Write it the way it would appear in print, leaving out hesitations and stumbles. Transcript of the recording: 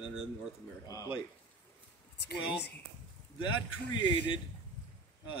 Under the North American plate. That's crazy. Well, that created